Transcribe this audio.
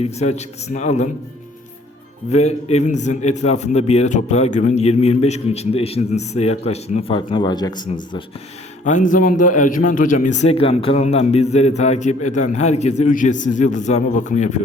Bilgisayar çıktısını alın ve evinizin etrafında bir yere toprağa gömün. 20-25 gün içinde eşinizin size yaklaştığının farkına varacaksınızdır. Aynı zamanda Ercüment Hocam Instagram kanalından bizleri takip eden herkese ücretsiz yıldızlama bakımı yapıyor.